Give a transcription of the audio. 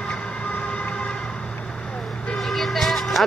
Did you get that? I